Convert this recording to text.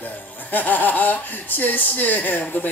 的，谢谢我们的。